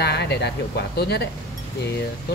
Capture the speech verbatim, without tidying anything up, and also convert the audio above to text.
Để đạt hiệu quả tốt nhất ấy, thì tốt.